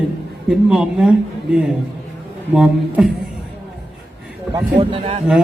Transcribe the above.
เป็นหม่อมนะเนี่ย หม่อม บางคนนะ